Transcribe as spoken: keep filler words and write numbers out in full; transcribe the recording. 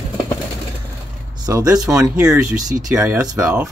So this one here is your C T I S valve.